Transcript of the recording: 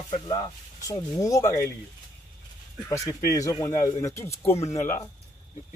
Fèt la, se yon gwo bagay li ye. Paske peyizan kounye a nan tout komin nan la.